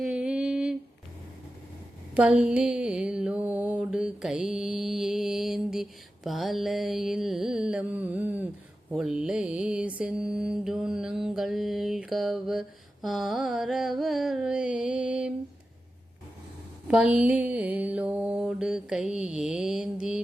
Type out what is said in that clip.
பல்லிலோடு கையேந்தி பல இல்லம் ஒல்லை சென்றுணங்கள் கவர் ஆரவரே. பல்லிலோடு கையேந்தி.